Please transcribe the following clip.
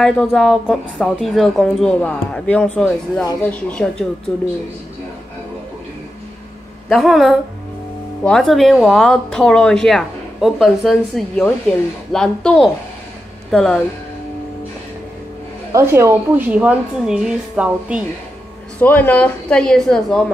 家都知道扫地这个工作吧，不用说也知道，在学校就做了。然后呢，我在这边我要透露一下，我本身是有一点懒惰的人，而且我不喜欢自己去扫地，所以呢，在夜市的时候。